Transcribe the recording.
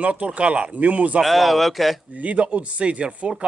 Nature color, mimosa flower. Oh, okay. Leader outside here, four.